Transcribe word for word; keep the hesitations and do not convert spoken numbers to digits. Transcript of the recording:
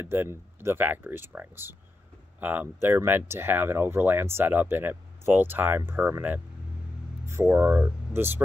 Than the factory springs. Um, they're meant to have an overland setup in it, full-time, permanent, for the spring.